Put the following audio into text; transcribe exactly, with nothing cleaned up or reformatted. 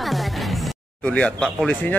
Tuh lihat Pak polisinya.